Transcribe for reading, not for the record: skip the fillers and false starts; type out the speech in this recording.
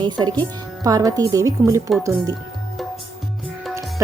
అనేసరికి పార్వతీదేవి కుమిలిపోతుంది.